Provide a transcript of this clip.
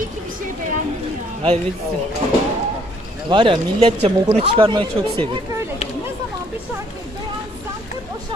İyi ki bir şey beğendim ya. Hayır, var ya, milletçe bokunu çıkarmayı çok seviyor. Hep öyledir. Ne zaman bir şarkıyı beğensem hep o